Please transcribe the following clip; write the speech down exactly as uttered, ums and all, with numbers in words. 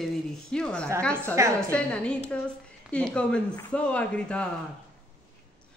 Dirigió a la Started casa de los shouting. Enanitos y comenzó a gritar.